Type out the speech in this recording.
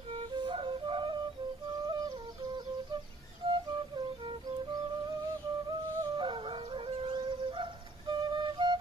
(no speech)